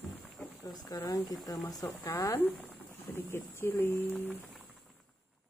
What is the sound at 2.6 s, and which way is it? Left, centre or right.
Speech, left.